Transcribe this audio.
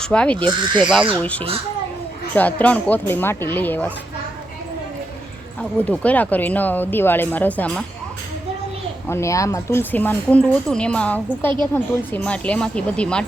વાવી દેવું જે વાવવું હોય છે ઈ. જો આ ત્રણ કોથળી માટી લઈ આવ્યા છે. આ બધું કર્યા કરવી ન દિવાળીમાં રજામાં. અને આમાં તુલસીમાં કુંડું હતું ને એમાં સુકાઈ ગયા હતા ને તુલસીમાં, એટલે એમાંથી બધી માટી.